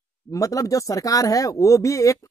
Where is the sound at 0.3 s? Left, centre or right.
Left.